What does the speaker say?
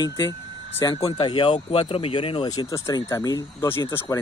Se han contagiado 4.930.240.